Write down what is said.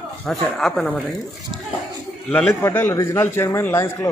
हाँ सर, आपका नाम बताइए। Lalit Patel, regional chairman, Lions Club.